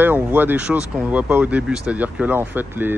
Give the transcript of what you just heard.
On voit des choses qu'on ne voit pas au début, c'est-à-dire que là, en fait, les